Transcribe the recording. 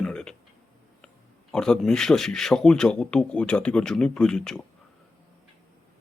General, অর্থাৎ মেষ রাশির সকল জাতক ও জাতিকার জন্যই প্রযোজ্য।